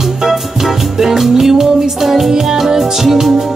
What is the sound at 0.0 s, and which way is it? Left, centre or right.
Music, centre.